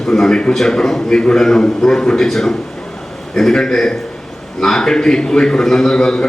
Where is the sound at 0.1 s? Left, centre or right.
Centre.